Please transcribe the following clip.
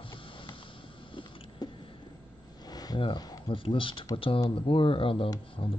Now let's list what's on the board, on the